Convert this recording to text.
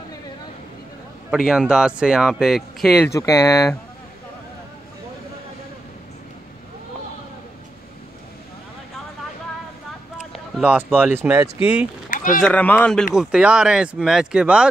बढ़िया अंदाज से यहाँ पे खेल चुके हैं। लास्ट बॉल इस मैच की। खिज़र रहमान बिल्कुल तैयार हैं इस मैच के बाद।